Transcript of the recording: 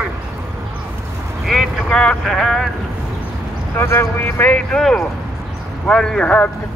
Into God's hands so that we may do what we have to.